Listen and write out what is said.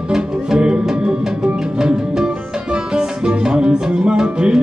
Feliz, mais uma.